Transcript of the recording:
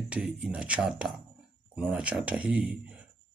Ina chata. Unaona chata hii.